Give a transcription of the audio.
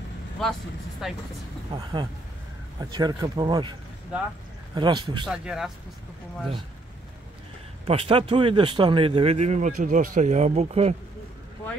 Vlasovica, Stajkovca. Aha. A ćerka pomaže? Da. Raspust. Sad je raspust pa pomaže. Da. Pa šta tu ide, šta ne ide? Vidim, ima tu dosta jabuka. Pa.